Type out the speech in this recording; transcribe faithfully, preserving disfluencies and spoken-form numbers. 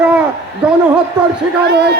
গণহত্যার শিকার হয়েছে।